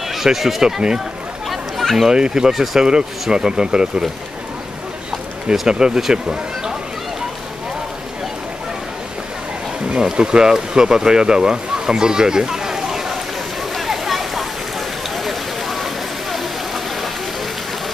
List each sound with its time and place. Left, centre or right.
0.1 s speech: centre
1.5 s chatter: centre
2.1 s speech: right
2.5 s speech: centre
2.8 s speech: right
5.7 s speech: right
9.8 s speech: right; by 13.2 s centre
13.7 s a sound: centre